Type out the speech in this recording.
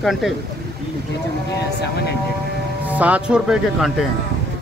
कांटे 700 रुपये के कांटे हैं।